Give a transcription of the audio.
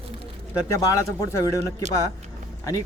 तर त्या बाळाचा पुढचा व्हिडिओ नक्की पहा आणि.